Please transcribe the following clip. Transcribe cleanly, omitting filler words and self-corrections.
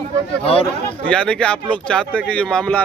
और यानी कि आप लोग चाहते हैं कि ये मामला।